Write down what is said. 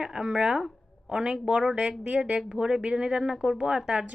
আমরা অনেক বড় ডেক দিয়ে ডেক ভরে বিরিয়ানি রান্না করব, আর তার